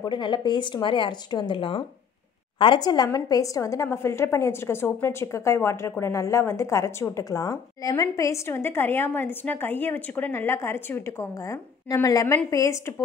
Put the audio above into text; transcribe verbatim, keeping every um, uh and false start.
போட்டு நல்லா பேஸ்ட் மாதிரி அரைச்சிட்டு வந்துடலாம். அரைச்ச லெமன் பேஸ்ட்டை வந்து நம்ம ஃபில்டர் பண்ணி வச்சுருக்க சோப்னட் சிக்கக்காய் வாட்டர் கூட நல்லா வந்து கரைச்சி விட்டுக்கலாம். லெமன் பேஸ்ட் வந்து கரையாமல் இருந்துச்சுன்னா கையை வச்சு கூட நல்லா கரைச்சி விட்டுக்கோங்க. நம்ம லெமன் பேஸ்ட்.